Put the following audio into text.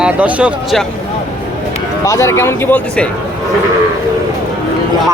দর্শক, বাজার কেমন কি বলতেছে?